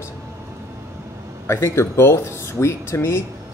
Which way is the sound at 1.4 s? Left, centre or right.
Left.